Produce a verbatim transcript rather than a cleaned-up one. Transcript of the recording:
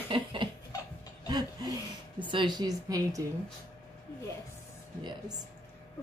So she's painting. Yes. Yes.